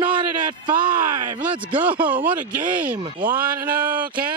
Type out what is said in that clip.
Knotted at 5. Let's go. What a game. 1-0.